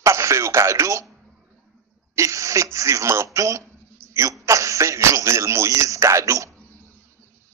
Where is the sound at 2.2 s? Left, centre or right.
Right.